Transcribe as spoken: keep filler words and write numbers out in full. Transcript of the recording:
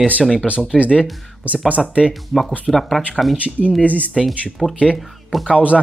Na impressão três D, você passa a ter uma costura praticamente inexistente. Por quê? Por causa